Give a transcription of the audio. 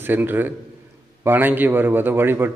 சென்று வணங்கி வருவது, வழிபட்டு.